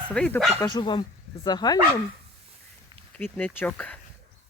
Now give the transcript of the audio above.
Вийду, покажу вам загальном квітничок.